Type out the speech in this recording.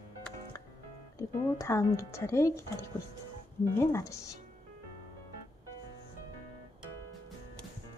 그리고 다음 기차를 기다리고 있는 아저씨.